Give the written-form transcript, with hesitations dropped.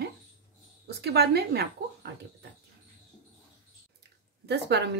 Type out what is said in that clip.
उसके बाद में मैं आपको आगे बताती हूँ। 10-12 मिनट।